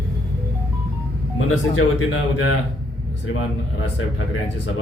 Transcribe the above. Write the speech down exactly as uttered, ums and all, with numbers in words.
मनसेच्या वतीनं उद्या श्रीमान राजसाहेब ठाकरे यांची सभा.